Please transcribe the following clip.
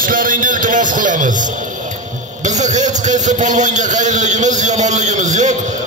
Ishlaringni iltimos qilamiz. Bizni hech qaysi polvonga xayrligimiz, yomonligimiz yo'q.